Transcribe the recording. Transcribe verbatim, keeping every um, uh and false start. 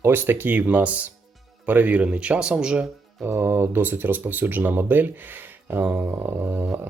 Ось такий в нас перевірений часом вже, е, досить розповсюджена модель. Е,